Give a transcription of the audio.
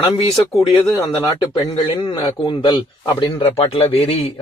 மனம் வீசக்கூடியது அந்த நாட்டு பெண்களின் கூந்தல் அப்படின்ற பாட்டுல வெரி.